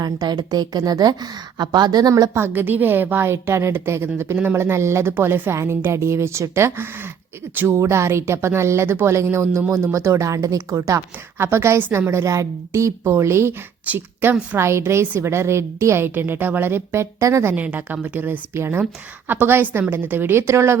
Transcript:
കേട്ടോ എടുത്തേക്കുന്നത്. അപ്പോൾ അത് നമ്മൾ പകുതി വേവായിട്ടാണ് എടുത്തേക്കുന്നത്. പിന്നെ നമ്മൾ നല്ലതുപോലെ ഫാനിന്റെ അടിയിൽ വെച്ചിട്ട് ചൂടാറിയിട്ട് അപ്പോൾ നല്ലതുപോലെ ഇങ്ങനെ ഒന്നും ഒന്നുമോ തൊടാണ്ട് നിൽക്കും കേട്ടോ. അപ്പോൾ ഗൈസ്, നമ്മുടെ ഒരു അടിപൊളി chicken fried rice ഇവിടെ റെഡി ആയിട്ടുണ്ട് കേട്ടോ. വളരെ പെട്ടെന്ന് തന്നെ ഉണ്ടാക്കാൻ പറ്റിയ റെസിപ്പിയാണ്. അപ്പോൾ ഗൈസ്, നമ്മുടെ ഇന്നത്തെ വീഡിയോ ഇത്രയുള്ള.